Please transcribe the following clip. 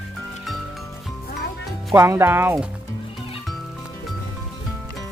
กวางดาว